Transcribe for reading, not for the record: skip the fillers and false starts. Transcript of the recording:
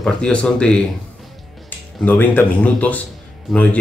Los partidos son de 90 minutos, no